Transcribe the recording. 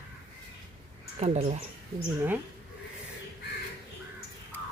കണ്ടല്ലേ ഇതിനെ.